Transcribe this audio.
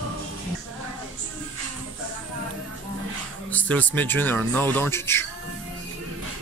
Still Smith Jr., no Doncic.